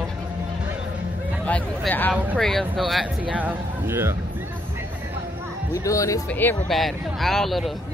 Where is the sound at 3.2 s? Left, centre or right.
Centre.